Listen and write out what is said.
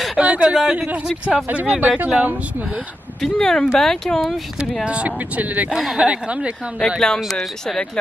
Bu kadar da küçük çaplı bir Acaba bakan reklam. olmuş mudur? Bilmiyorum, belki olmuştur ya. Düşük bütçeli reklam ama reklam reklamdır Reklamdır. arkadaşlar. İşte reklam.